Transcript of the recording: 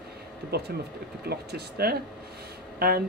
The bottom of the epiglottis there. And